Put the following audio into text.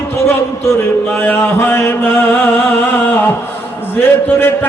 তোর অন্তরে মায়া হয় না, যে তোরে।